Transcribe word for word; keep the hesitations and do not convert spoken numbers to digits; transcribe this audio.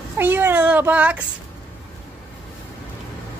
Are you in a little box?